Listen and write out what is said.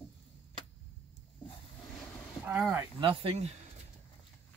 All right, nothing.